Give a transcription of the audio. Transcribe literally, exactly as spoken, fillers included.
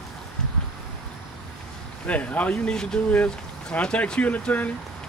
Man, all you need to do is contact you an attorney.